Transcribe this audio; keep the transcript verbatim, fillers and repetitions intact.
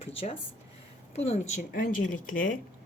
Yapacağız. Bunun için öncelikle